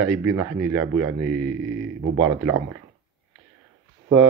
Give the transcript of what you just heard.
اللاعبين راح يلعبوا يعني مباراة العمر.